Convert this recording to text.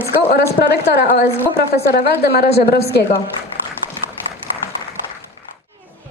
Oraz prorektora OSW profesora Waldemara Żebrowskiego.